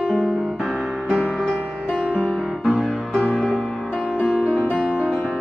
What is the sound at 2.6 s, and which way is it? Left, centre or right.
Music, right.